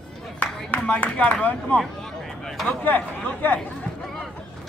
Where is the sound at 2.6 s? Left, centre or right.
Left.